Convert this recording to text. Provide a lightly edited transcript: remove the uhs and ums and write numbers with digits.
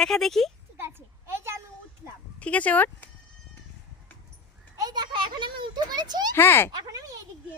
দেখা দেখি। ঠিক আছে, এই যে আমি উঠলাম। ঠিক আছে, ওঠ। এই দেখো, এখন আমি উঠে পড়েছি। হ্যাঁ। এখন আমি এই দিক দিয়ে।